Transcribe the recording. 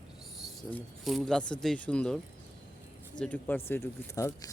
ফুল গাছেতেই সুন্দর, যেটুকু পারছে এটুকু থাক।